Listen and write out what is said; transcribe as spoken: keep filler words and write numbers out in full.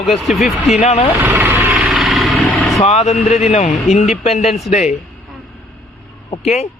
August fifteen ആണ് സ്വാതന്ത്ര്യദിനം, independence day. Okay.